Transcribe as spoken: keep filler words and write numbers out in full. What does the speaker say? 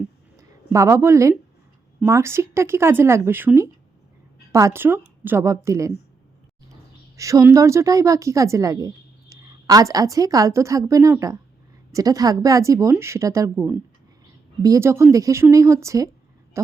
বাবা বললেন, মার্কশিটটা কি কাজে লাগবে শুনি? পাত্র জবাব দিলেন, সৌন্দর্যটাই বা কী কাজে লাগে? আজ আছে, কাল তো থাকবে না ওটা। যেটা থাকবে আজীবন সেটা তার গুণ। বিয়ে যখন দেখে শুনেই হচ্ছে।